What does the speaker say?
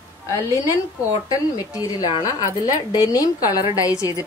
Linen cotton material ആണ്. അതിൽ denim colour dye ചെയ്തിട്ടുണ്ട്.